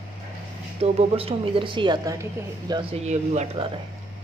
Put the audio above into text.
तो bubble storm इधर से ही आता है, ठीक है, जहाँ से ये अभी वाटर आ रहा है।